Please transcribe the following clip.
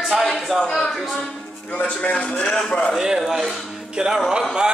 Tight, cause I don't want to crease them. You gonna let your man live, bro? Yeah, like, can I rock by?